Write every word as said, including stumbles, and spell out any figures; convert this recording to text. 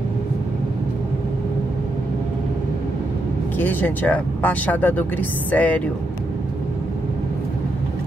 Aqui, gente, é a Baixada do Glicério.